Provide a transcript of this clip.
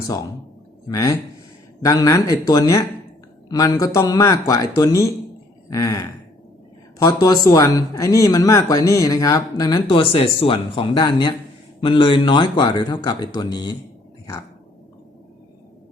2ใช่ไหม ดังนั้นไอ้ตัวเนี้ย มันก็ต้องมากกว่าไอ้ตัวนี้ พอตัวส่วนไอ้นี่มันมากกว่านี่นะครับ ดังนั้นตัวเศษส่วนของด้านเนี้ยมันเลยน้อยกว่าหรือเท่ากับไอ้ตัวนี้นะครับ